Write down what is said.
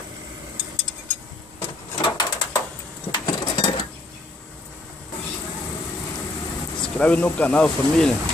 Se inscreve no canal, família.